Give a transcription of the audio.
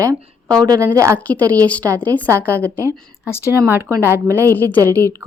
Powder ಅಂದರೆ ಅಕ್ಕಿ ತರಿ ಎಷ್ಟಾದರೆ ಸಾಕಾಗುತ್ತೆ. ಅಷ್ಟನ್ನು ಮಾಡ್ಕೊಂಡಾದಮೇಲೆ ಇಲ್ಲಿ ಜರಡಿ ಇಟ್ಕೊ.